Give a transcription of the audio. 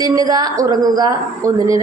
തിന്നുക, ഉറങ്ങുക, ഒന്നിന്.